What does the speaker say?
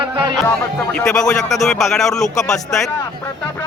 इथे बघू शकता तुम्ही, बगाड्यावर लोक बसतायत.